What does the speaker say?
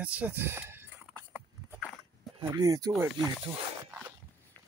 That's it. À bientôt, à bientôt.